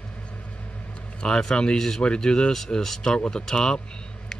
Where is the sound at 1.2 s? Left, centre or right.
Centre.